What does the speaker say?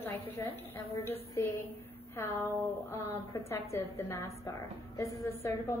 Nitrogen, and we're just seeing how protective the masks are. This is a surgical